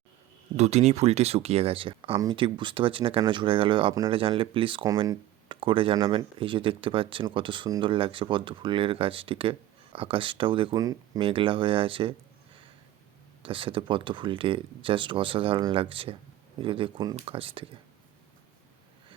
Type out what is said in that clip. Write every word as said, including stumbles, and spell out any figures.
দুদিনই ফুলটি শুকিয়ে গেছে। আমি ঠিক বুঝতে পারছি না কেন ঝরে গেল। আপনারা জানলে প্লিজ কমেন্ট করে জানাবেন। এই যে দেখতে পাচ্ছেন কত সুন্দর লাগছে পদ্ম ফুলের গাছটিকে। আকাশটাও দেখুন মেঘলা হয়ে আছে, তার সাথে পদ্ম ফুলটি জাস্ট অসাধারণ লাগছে। এই যে দেখুন কাছ থেকে।